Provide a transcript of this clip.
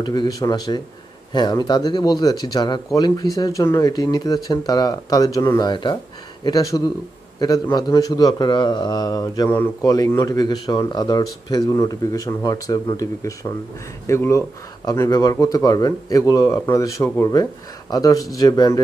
Notification আসে। হ্যাঁ, আমি তাদেরকে বলতে চাচ্ছি যারা কলিং ফিচারের জন্য এটি নিতে যাচ্ছেন তারা তাদের জন্য না। এটার মাধ্যমে শুধু আপনারা যেমন calling notification, others Facebook notification, WhatsApp notification এগুলো আপনি ব্যবহার করতে পারবেন, এগুলো আপনাদের শো করবে। আদার্স যে ব্র্যান্ডের।